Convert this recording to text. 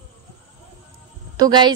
तो गाइज।